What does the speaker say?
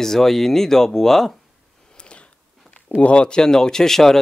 زایینی دا بووە و هاتیە ناوچەی.